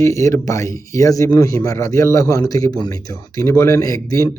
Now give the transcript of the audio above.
এর ভাই ইয়াজ ইবনু হিমার রাদিয়াল্লাহু আনহু থেকে বর্ণিত। তিনি বলেন, একদিন।